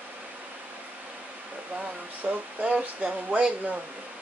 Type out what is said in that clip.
But I am so thirsty, I'm waiting on you.